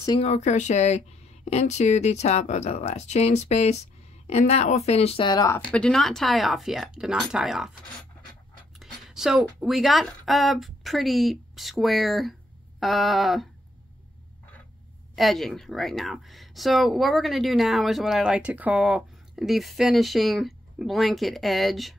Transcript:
Single crochet into the top of the last chain space, and that will finish that off. But do not tie off yet. Do not tie off. So we got a pretty square edging right now. So what we're going to do now is what I like to call the finishing blanket edge.